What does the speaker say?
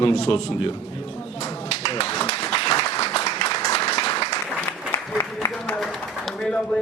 Yardımcısı olsun diyorum.